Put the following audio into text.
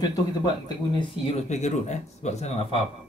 Contoh kita buat, kita guna C root sebagai root eh, sebab senang nak faham.